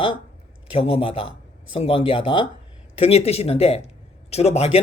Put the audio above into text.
경험하다, 성관계하다 등의 뜻이 있는데 주로.